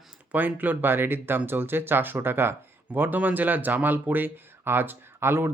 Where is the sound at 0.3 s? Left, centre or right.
Right.